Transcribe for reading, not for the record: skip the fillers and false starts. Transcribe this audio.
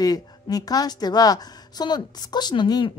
に関しては、その少しの